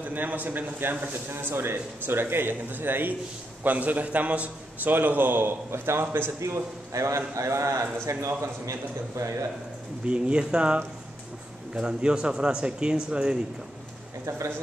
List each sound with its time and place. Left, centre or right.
0.0 s a man's voice: right
3.6 s a man's voice: right
4.9 s a man's voice: right
6.4 s a man's voice: right
10.0 s speech: right